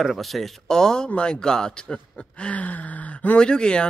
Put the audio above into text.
Sees. Oh my god. Muidugi.